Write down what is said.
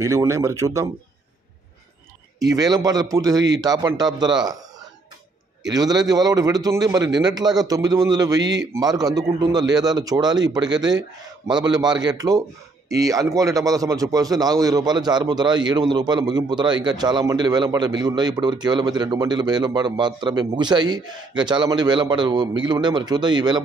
మిగిలి ఉన్నాయి. మరి చూద్దాం. ఈ వేలంపాట పూర్తి ఈ top and top ధర 800 అయితే ఇవాళ కూడా పెడుతుంది. మరి నిన్నట్లాగా 900 1000 మార్కు అందుకుంటుందా లేదా అని చూడాలి. ఇప్పటికైతే మదనపల్లి మార్కెట్లో ఈ అన్క్వాలిటీ టమాటా సంబంధించి చెప్పుకోవాల్సి 400 రూపాయల నుంచి ఆరంభ ధర, 700 రూపాయలు ముగింపు ధర. ఇంకా చాలా మండీలు వేలంపాట మిగిలి ఉన్నాయి. ఇప్పటివరకు కేవలం అయితే 2 మండీలు వేలంపాట మాత్రమే ముగిశాయి. ఇంకా చాలా మంది వేలంపాటలు మిగిలి ఉన్నాయి. మరి చూద్దాం ఈ వేలం.